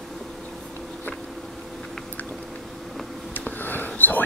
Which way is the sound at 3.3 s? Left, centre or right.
Left.